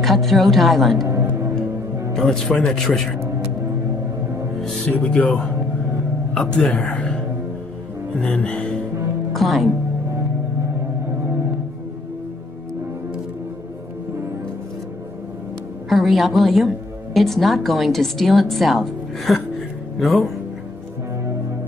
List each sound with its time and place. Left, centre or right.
0.0 s a woman's voice: centre
1.0 s music: right
2.1 s a woman's voice: centre
3.2 s music: right
4.9 s a man's voice: centre
8.2 s a man's voice: centre
9.3 s a woman's voice: centre
15.9 s a woman's voice: centre